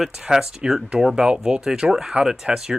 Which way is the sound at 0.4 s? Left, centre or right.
Right.